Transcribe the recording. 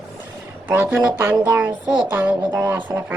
তো এখানে টাইম দেওয়া হয়েছে, এই টাইমের ভিতরে আসলে।